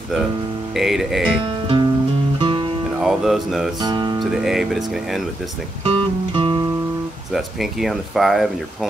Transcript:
The A to A, and all those notes to the A, but it's going to end with this thing. So that's pinky on the 5, and you're pulling.